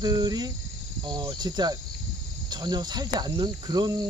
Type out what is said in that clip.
들이 진짜 전혀 살지 않는 그런.